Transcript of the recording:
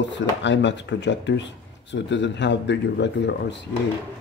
To the IMAX projectors, so it doesn't have your regular RCA.